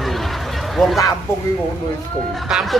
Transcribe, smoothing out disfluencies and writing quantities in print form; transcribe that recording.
Wong kampung iki ngono iku. Kampung.